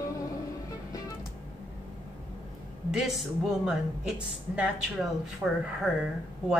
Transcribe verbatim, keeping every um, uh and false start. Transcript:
This woman, it's natural for her.